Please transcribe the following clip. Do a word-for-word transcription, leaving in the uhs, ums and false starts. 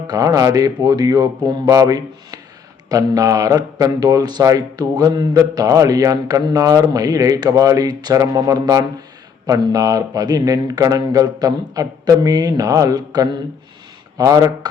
காணாதே போதியோ பூம்பாவை. தன்னாரக்கந்தோள் சாய்த்து உகந்த தாளியான் கண்ணார் மயிலை கபாலீச்சரம் அமர்ந்தான். பன்னார் பதினெண் கணங்கள் தம் அட்டமி நாள் கண் ஆரக்.